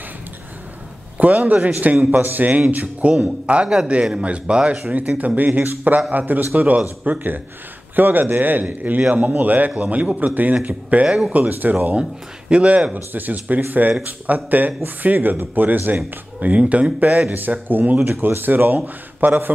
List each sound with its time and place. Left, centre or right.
1.1 s a man's voice: right
4.9 s a man's voice: right
12.0 s a man's voice: right
17.3 s a man's voice: right